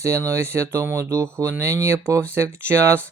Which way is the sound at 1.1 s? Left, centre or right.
Right.